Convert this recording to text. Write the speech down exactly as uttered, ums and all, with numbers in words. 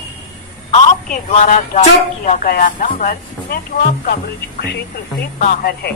आपके द्वारा डायल किया गया number network coverage क्षेत्र से बाहर है।